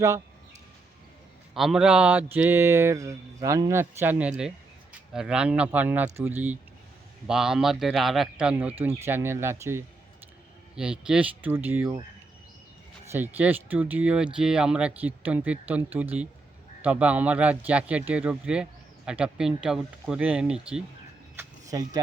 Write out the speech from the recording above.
আমরা যে রান্নার চ্যানেলে রান্না ফান্না তুলি, বা আমাদের আর একটা নতুন চ্যানেল আছে এই কে স্টুডিও, সেই কে স্টুডিও যে আমরা কীর্তন ফীর্তন তুলি, তবে আমরা জ্যাকেটের ওপরে একটা প্রিন্ট আউট করে এনেছি, সেইটা।